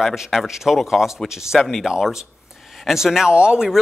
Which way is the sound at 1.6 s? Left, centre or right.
Centre.